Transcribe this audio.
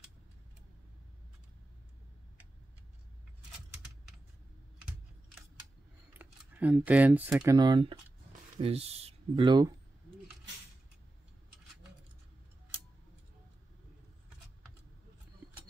And then second one is blue.